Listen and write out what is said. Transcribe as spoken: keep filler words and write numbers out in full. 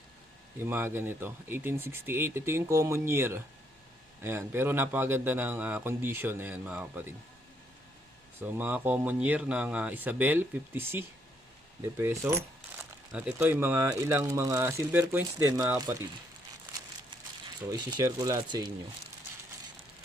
Yung mga ganito. eighteen sixty-eight. Ito yung common year. Ayan. Pero napakaganda ng uh, condition. Ayan, mga kapatid. So, mga common year ng uh, Isabel fifty C de peso. At ito yung mga ilang mga silver coins din, mga kapatid. So, isi-share ko lahat sa inyo.